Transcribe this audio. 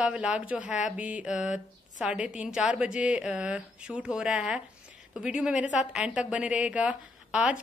Vlog जो है अभी 3:30-4 बजे शूट हो रहा है, तो वीडियो में मेरे साथ एंड तक बने रहेगा। आज।